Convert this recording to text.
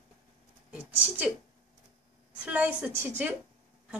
이 치즈, 슬라이스 치즈.